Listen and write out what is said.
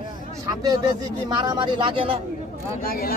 সাপে বেজি কি মারামারি লাগে না?